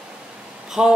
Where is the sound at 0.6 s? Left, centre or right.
Centre.